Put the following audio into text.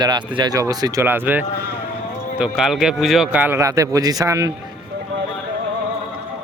যারা আসতে চাইছো অবশ্যই চলে আসবে। তো কালকে পুজো, কাল রাতে পজিশান।